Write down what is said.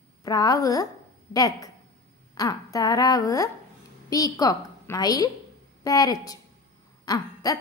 പ്രാവ് ഡക്ക്, താറാവ് പീകോക്ക്, മയിൽ പാരറ്റ്.